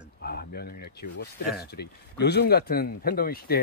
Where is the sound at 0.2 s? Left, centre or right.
Left.